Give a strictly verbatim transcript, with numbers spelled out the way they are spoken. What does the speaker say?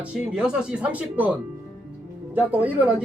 아침 여섯 시 삼십 분. 이제 또 일어난 지.